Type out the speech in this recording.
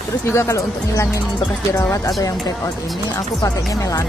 Terus juga kalau untuk ngilangin bekas jerawat atau yang breakout ini, aku pakainya Melanox.